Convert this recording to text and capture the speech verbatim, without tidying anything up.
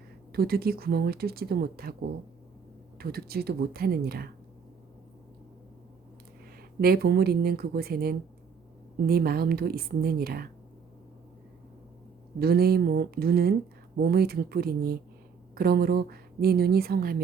도둑이 구멍을 뚫지도 못하고 도둑질도 못하느니라. 네 보물 있는 그곳에는 네 마음도 있느니라. 눈의 몸, 눈은 몸의 등불이니 그러므로 네 눈이 성하면.